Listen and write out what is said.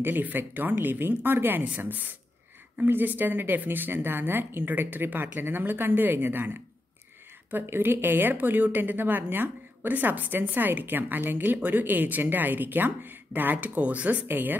Effect on living organisms. നമ്മൾ just അതിന്റെ definition എന്താണെന്ന് ഇൻട്രൊഡക്ടറി പാർട്ടിൽ തന്നെ നമ്മൾ കണ്ടു കഴിഞ്ഞതാണ്. അപ്പോൾ ഒരു എയർ പൊല്യൂട്ടന്റ് എന്ന് പറഞ്ഞാൽ ഒരു സബ്സ്റ്റൻസ് ആയിരിക്കാം അല്ലെങ്കിൽ ഒരു ഏജന്റ് ആയിരിക്കാം that causes air.